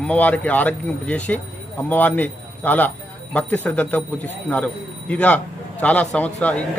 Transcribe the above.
అమ్మవారికి ఆరోగ్యం చేసి అమ్మవారిని చాలా భక్తి శ్రద్ధలతో పూజిస్తున్నారు. ఇలా చాలా సంవత్సరాలు ఇంకా.